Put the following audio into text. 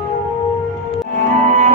(no speech)